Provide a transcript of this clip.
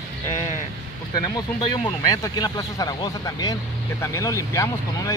Pues tenemos un bello monumento aquí en la Plaza Zaragoza también, que también lo limpiamos con una